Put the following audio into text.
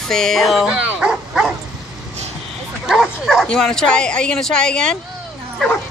Fail. You want to try? Are you going to try again? No.